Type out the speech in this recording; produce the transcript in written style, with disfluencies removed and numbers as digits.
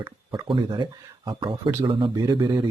ಪಡ್ಕೊಂಡಿದ್ದಾರೆ, ಆ ಪ್ರಾಫಿಟ್ಸ್ಗಳನ್ನು ಬೇರೆ ಬೇರೆ.